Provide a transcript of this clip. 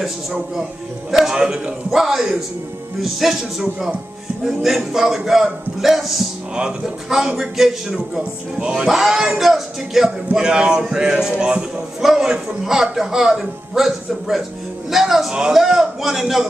Oh God. Bless the choirs and the musicians, oh God. And then, Father God, bless the congregation, oh God. Bind us together in one thing, flowing from heart to heart and breast to breast. Let us love one another.